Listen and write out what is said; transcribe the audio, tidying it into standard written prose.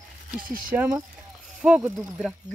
Que se chama Fogo do Dragão.